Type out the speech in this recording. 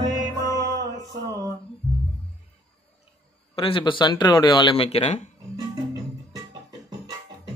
Friends, இப்போ சென்டருடைய volume வைக்கிறேன்.